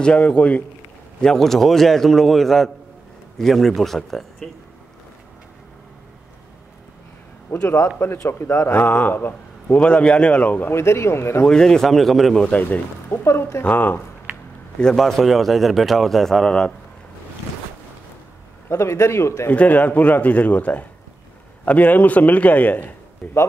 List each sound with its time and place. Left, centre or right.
0.0 s a man's voice: centre
1.2 s a man's voice: centre
7.6 s a man's voice: left
8.7 s speech: left
9.8 s a man's voice: centre
10.7 s speech: left
11.4 s a man's voice: centre
12.4 s a man's voice: left
13.1 s speech: left
13.7 s a man's voice: left
14.8 s a man's voice: centre
18.7 s speech: left
19.5 s a man's voice: left
23.2 s a man's voice: centre